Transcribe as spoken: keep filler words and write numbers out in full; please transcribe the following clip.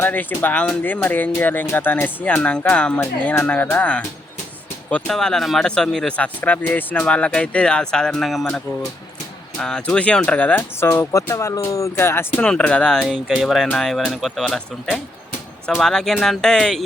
దిష్టి బాగుంది, మరి ఏం చేయాలి ఏం కథ అనేసి అన్నాక, మరి నేను అన్నా కదా కొత్త వాళ్ళు అన్నమాట. సో మీరు సబ్స్క్రైబ్ చేసిన వాళ్ళకైతే సాధారణంగా మనకు చూసే ఉంటారు కదా. సో కొత్త వాళ్ళు ఇంకా వస్తూనే ఉంటారు కదా, ఇంకా ఎవరైనా ఎవరైనా కొత్త వాళ్ళు వస్తుంటే సో వాళ్ళకేంటంటే.